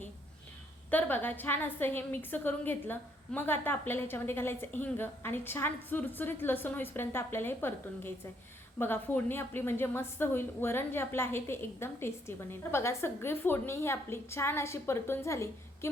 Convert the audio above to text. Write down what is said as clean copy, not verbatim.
तर बघा, छान असं हे मिक्स करून घेतलं. मग आता आपल्याला ह्याच्यामध्ये घालायचं हिंग आणि छान चुरचुरीत लसूण होईपर्यंत आपल्याला हे परतून घ्यायचं आहे. बघा, फोडणी आपली म्हणजे मस्त होईल, वरण जे आपलं आहे ते एकदम टेस्टी बनेल. तर बघा, सगळी फोडणी ही आपली छान अशी परतून झाली की.